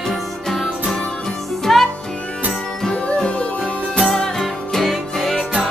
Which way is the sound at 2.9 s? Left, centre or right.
Left.